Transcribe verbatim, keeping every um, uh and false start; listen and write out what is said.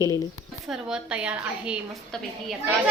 केलेली. सर्व तयार आहे मस्तपैकी आता.